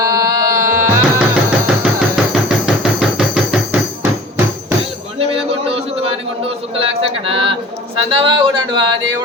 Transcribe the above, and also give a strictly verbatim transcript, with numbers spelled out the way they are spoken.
గుండె మీద గుండు సుత్తవాని గుండు సుక్కలాక్షకన సందవా గుడండువా దేవుడు.